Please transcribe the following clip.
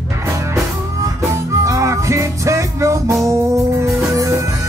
I can't take no more.